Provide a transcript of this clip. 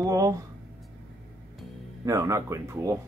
No, not Gwenpool.